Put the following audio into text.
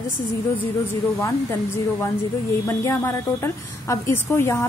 जैसे 0 0 0 1 then 0 1 0, यही बन गया हमारा टोटल। अब इसको यहाँ।